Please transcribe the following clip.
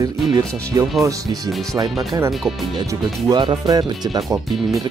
Ilir Social House. Di sini selain makanan, kopinya juga juara, friend. Pecinta kopi Mimir.